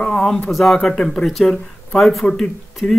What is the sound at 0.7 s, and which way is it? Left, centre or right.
Speech, centre.